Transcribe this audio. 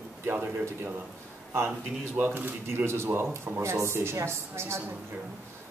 Gather here together. And Denise, welcome to the dealers as well from our associations. Yes, I see someone here.